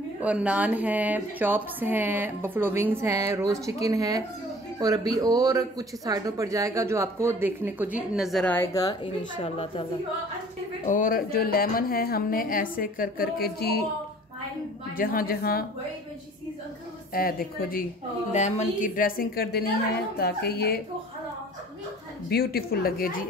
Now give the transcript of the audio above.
और नान है, चॉप्स हैं, बफलो विंग्स हैं, रोस्ट चिकन है और अभी और कुछ साइडों पर जाएगा जो आपको देखने को जी नज़र आएगा इंशाअल्लाह ताला। और जो लेमन है हमने ऐसे कर कर के जी जहाँ जहाँ, ए देखो जी, लेमन की ड्रेसिंग कर देनी है ताकि ये ब्यूटीफुल लगे जी।